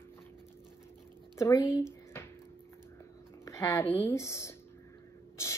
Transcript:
3 patties.